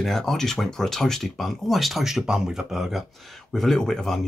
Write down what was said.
Now, I just went for a toasted bun. Always toast your bun with a burger, with a little bit of onion.